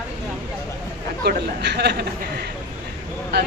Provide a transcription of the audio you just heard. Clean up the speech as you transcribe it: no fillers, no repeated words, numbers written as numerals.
ಕೊಡಲ್ಲ.